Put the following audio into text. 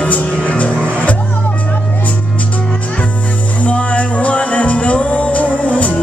My one and only.